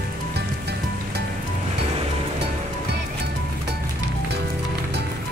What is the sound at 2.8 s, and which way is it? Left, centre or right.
Music, right.